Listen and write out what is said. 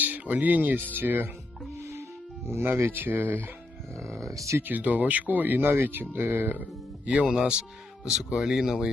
Олійність, навіть стійкість до вовчку, і навіть є у нас високоолійновий.